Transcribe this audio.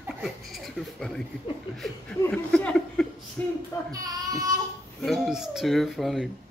It's too funny. That was too funny.